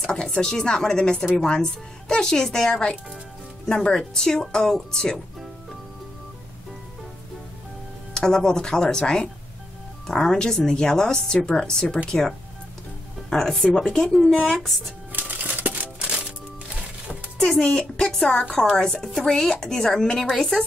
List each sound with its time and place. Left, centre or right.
0.0 s speech: centre
8.1 s speech: centre
15.1 s typewriter: right
17.7 s speech: centre